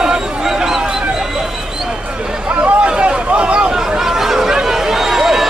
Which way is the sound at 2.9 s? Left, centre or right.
Right.